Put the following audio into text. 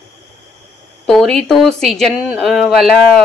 तोरी तो सीजन वाला।